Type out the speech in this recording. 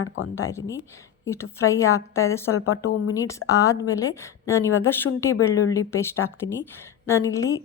ಮಾಡ್ಕೊತಾ ಇದ್ದೀನಿ. ಇದು ಫ್ರೈ ಆಗ್ತಾಯಿದೆ. ಸ್ವಲ್ಪ 2 ಮಿನಿಟ್ಸ್ ಆದಮೇಲೆ ನಾನಿವಾಗ ಶುಂಠಿ ಬೆಳ್ಳುಳ್ಳಿ ಪೇಸ್ಟ್ ಹಾಕ್ತೀನಿ. ನಾನಿಲ್ಲಿ.